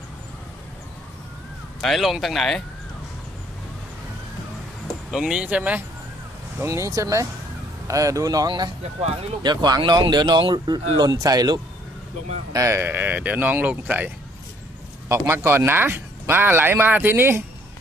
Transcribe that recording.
ไหนลงทางไหน ลงนี้ใช่ไหม ลงนี้ใช่ไหม เออดูน้องนะ อย่าขวางนี่ลูก อย่าขวางน้องเดี๋ยวน้องหล่นใส่ลูก ลงมา เออเดี๋ยวน้องลงใส่ ออกมาก่อนนะ มาไหลมาทีนี้